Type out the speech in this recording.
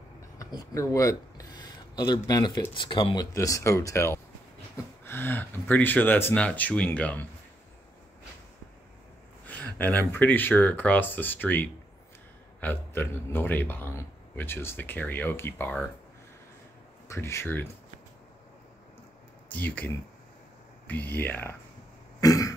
I wonder what other benefits come with this hotel. I'm pretty sure that's not chewing gum. And I'm pretty sure across the street at the Noraebang, which is the karaoke bar, pretty sure you can, yeah.